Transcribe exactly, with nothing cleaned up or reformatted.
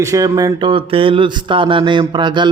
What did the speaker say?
విషయమేంటో తేలుస్తానని ప్రగల్భాలు.